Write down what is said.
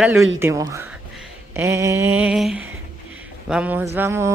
El último. Vamos, vamos.